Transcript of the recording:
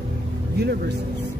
Universes.